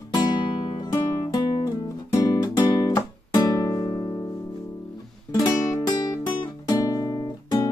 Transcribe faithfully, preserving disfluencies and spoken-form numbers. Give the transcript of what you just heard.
(no speech)